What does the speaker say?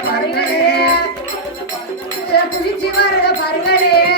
பாருங்களே, குதிச்சு வரத பாருங்களே.